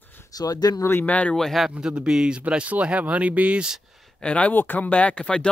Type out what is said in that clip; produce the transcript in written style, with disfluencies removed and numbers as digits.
So it didn't really matter what happened to the bees, but I still have honeybees, and I will come back if I